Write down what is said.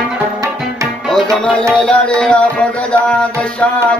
او زما لیلا ډېره خوږه ده د شا.